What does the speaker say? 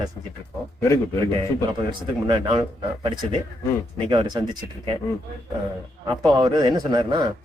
செஞ்சுட்டு இருக்கோம். Very good, very good, super. 40 வருஷத்துக்கு முன்னாடி நான் படிச்சது. இன்னைக்கு அவரை சந்திச்சுட்டு இருக்கேன். அப்போ அவர் என்ன சொன்னாருன்னா,